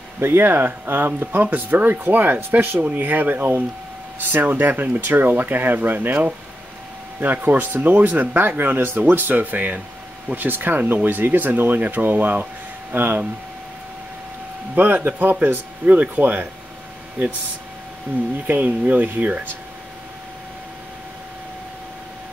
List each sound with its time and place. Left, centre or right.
0.2 s speech: right
14.8 s speech: right
18.5 s speech: right